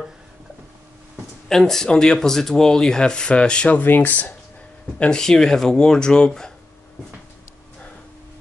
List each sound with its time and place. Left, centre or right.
1.5 s speech: centre
3.8 s speech: left
4.9 s speech: centre